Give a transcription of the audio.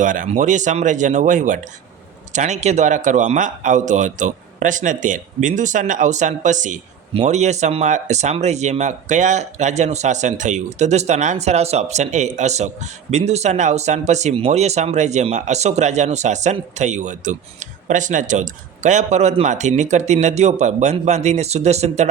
દ્વારા મૌર્ય સામ્રાજ્યનો વહીવટ ચાણક્ય દ્વારા કરવામાં આવતો હતો. પ્રશ્ન 13, બિંદુસારના અવસાન પછી મૌર્ય સામ્રાજ્યમાં કયા રાજાનું શાસન થયું? તો દોસ્તો, આનો આન્સર આવશે ઓપ્શન એ, અશોક. બિંદુસારના અવસાન પછી મૌર્ય સામ્રાજ્યમાં અશોક રાજાનું શાસન થયું હતું. પ્રશ્ન 14, કયા પર્વતમાંથી નીકળતી નદીઓ પર બંધ બાંધીને સુદર્શન તળાવ